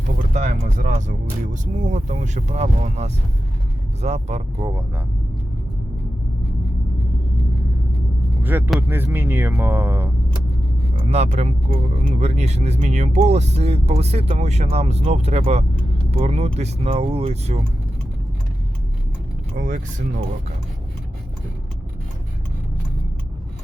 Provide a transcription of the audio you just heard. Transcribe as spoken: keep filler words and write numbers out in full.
Повертаємо зразу у ліву смугу, тому що права у нас запаркована. Вже тут не змінюємо напрямку, ну, верніше, не змінюємо полоси, полоси, тому що нам знов треба повернутися на вулицю Олекси Новака.